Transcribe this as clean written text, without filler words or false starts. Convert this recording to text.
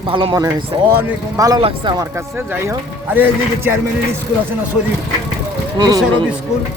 ভালো মনে হয়েছে, অনেক ভালো লাগছে আমার কাছে। যাই হোক। আরে এইদিকে চেয়ারম্যানের স্কুল আছে না, শরীফ মুশারফ স্কুল।